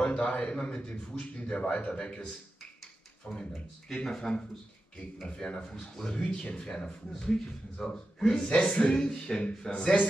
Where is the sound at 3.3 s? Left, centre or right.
Left.